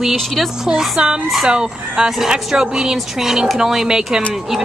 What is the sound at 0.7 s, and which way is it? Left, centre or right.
A woman's voice, centre.